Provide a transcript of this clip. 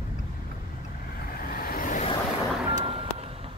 (no speech)